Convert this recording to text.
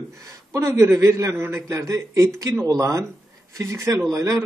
Buna göre verilen örneklerde etkin olan fiziksel olaylar.